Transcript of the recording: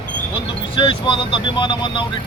ಒಂದು ವಿಶೇಷವಾದಂಥ ಅಭಿಮಾನವನ್ನು ಅವರು.